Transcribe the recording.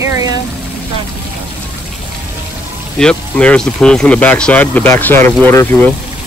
Area. Yep, there's the pool from the backside of water, if you will.